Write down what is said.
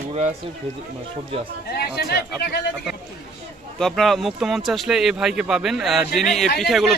গুঁড়া আছে, মানে সবজি আছে। আচ্ছা, তো আপনারা মুক্ত মঞ্চে আসলে এই ভাইকে পাবেন, যিনি এই পিঠাগুলো।